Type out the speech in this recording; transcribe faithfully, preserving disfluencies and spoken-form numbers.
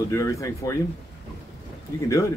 Do everything for you. You can do it.